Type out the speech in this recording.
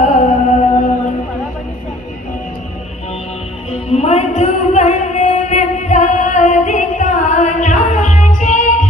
मधुबन में राधिका नाचे।